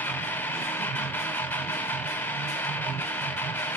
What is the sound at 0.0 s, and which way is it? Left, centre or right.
Music, left.